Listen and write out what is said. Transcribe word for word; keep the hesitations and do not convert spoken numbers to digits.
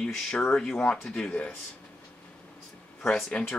You sure you want to do this? Press enter.